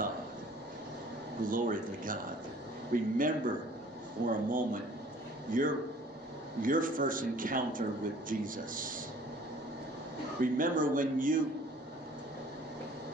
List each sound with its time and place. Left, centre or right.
1.4 s a man's voice: right
10.4 s a man's voice: right